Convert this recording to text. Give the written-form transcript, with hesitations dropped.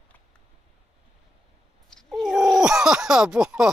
Oh, boah.